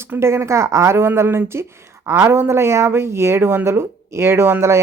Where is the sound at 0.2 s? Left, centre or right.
Right.